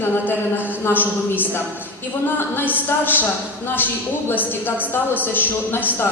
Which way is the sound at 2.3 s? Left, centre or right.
Left.